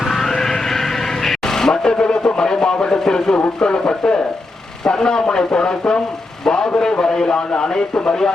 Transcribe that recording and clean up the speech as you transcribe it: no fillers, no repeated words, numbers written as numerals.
மட்டக்களப்பு மறை மாவட்டத்திற்கு உட்கொள்ளப்பட்ட தன்னாமுனை தொடக்கம் வாகரை வரையிலான அனைத்து மரியா.